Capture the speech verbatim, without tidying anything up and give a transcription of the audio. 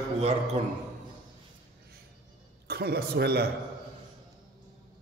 Jugar con, con la suela.